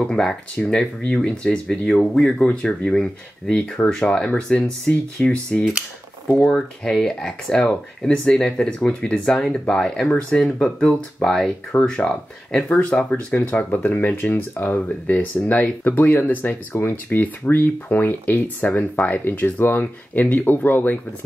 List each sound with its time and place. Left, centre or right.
0.0 s speech: centre
10.1 s speech: left
11.1 s speech: centre
12.7 s speech: left
13.4 s speech: left